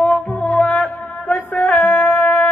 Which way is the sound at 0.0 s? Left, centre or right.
Left.